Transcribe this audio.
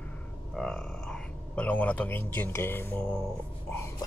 Palungon na tong engine kay mo.